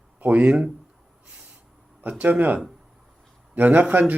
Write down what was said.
보인 어쩌면 연약한.